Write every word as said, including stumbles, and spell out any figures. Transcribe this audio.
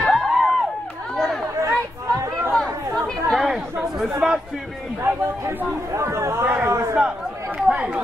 Okay, listen up, two B. Okay, listen up. Hey.